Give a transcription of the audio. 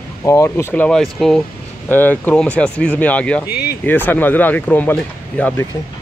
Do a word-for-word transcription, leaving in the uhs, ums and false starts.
और उसके अलावा इसको क्रोम एसेसरीज़ में आ गया, ये सन वाइजर आ गए क्रोम वाले, ये आप देखें।